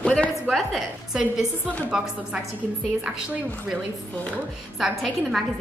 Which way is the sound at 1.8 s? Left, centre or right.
Centre.